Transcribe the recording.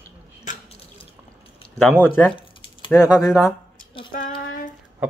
다 먹었지? 내려가도 되나? 빠빠이.